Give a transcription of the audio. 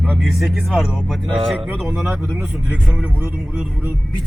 Ya 1.8 vardı, o patinaj çekmiyordu. Ondan ne yapıyordum biliyorsun? Direksiyonu böyle vuruyordum vuruyordum vuruyordum. Bir